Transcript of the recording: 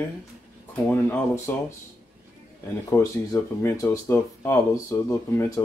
Corn and olive sauce. And of course, these are pimento stuffed olives, so a little pimento